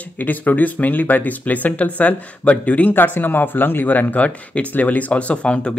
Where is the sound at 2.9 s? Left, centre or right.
Left.